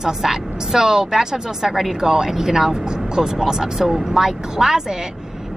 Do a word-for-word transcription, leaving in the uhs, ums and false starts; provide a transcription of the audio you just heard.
All set. So bathtub's all set, ready to go, and he can now close the walls up. So my closet